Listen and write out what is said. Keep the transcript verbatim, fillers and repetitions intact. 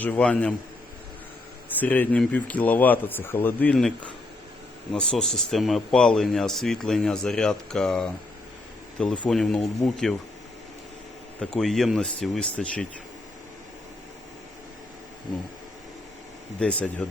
Споживанням середнім пів кіловата, це холодильник, насос системи опалення, освітлення, зарядка телефонів, ноутбуків. Такої ємності вистачить, ну, десять годин.